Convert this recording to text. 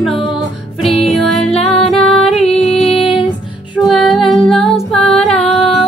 Frío en la nariz, llueven los paraguas.